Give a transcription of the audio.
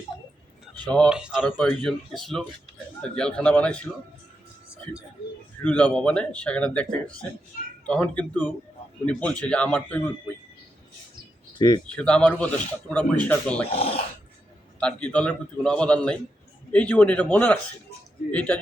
সহ আরও কয়েকজন ছিল, একটা জেলখানা বানাইছিল ফিরোজা ভবনে, সেখানে দেখতে গেছে। তখন কিন্তু উনি বলছে যে আমার তৈমুর কই, সে তো আমার উপদেষ্টা, তোমরা বহিষ্কার করলা কেন? তার কি দলের প্রতি কোনো অবদান নাই? এই জীবন এটা মনে রাখছে। এইটা।